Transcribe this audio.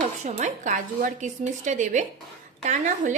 সবসময় কাজু আর কিশমিশটা দেবে, তা না হলে।